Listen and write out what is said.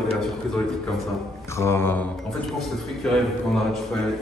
La surprise dans les trucs comme ça. En fait, je pense que le truc qui arrive quand on arrête, je fais.